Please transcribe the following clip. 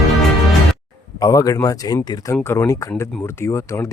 પાવાગઢમાં જૈન તીર્થંકરોની ખંડિત મૂર્તિઓ 3.